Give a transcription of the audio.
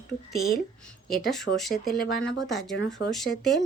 একটু তেল, এটা সর্ষে তেলে বানাবো, তার জন্য সর্ষে তেল।